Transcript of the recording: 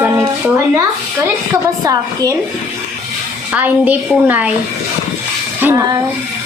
Ganito. Anak, galit ka ba sa akin? Ah, hindi po, Nay. Ay,